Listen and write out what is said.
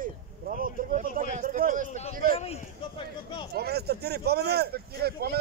Браво, тръгвай в атака, тръгвай! Пламене, стартирай, Пламене! Стартирай, Пламене!